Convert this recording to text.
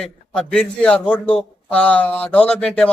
ఆ బ్రిడ్జి, ఆ రోడ్లు, ఆ డెవలప్మెంట్.